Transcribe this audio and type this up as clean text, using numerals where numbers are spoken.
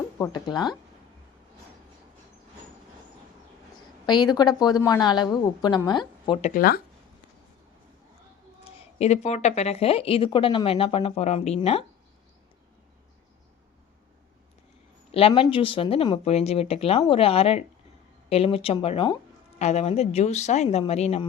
போட்டுக்கலாம். இப்போ இது கூட போதுமான அளவு உப்பு நம்ம போட்டுக்கலாம். இது போட்ட பிறகு இது கூட நம்ம என்ன பண்ண போகிறோம் அப்படின்னா லெமன் ஜூஸ் வந்து நம்ம புழிஞ்சு விட்டுக்கலாம். ஒரு அரை எலுமிச்சம்பழம் அதை வந்து ஜூஸாக இந்த மாதிரி நம்ம.